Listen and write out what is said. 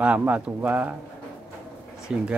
Lama tua sehingga.